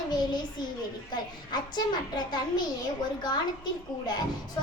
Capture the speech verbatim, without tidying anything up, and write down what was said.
வேலை செய்வீர்கள். அச்சமற்ற தன்மையை ஒரு கணத்தில் கூட.